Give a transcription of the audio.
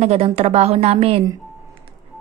Agad ang trabaho namin.